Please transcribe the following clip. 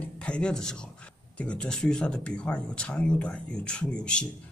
排列的时候，这个所以说的笔画有长有短，有粗有细。